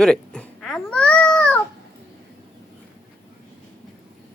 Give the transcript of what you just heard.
জোরে। আম্মু।